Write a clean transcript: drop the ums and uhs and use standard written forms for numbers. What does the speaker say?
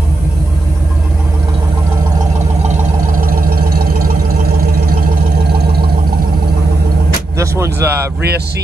This one's rear seat.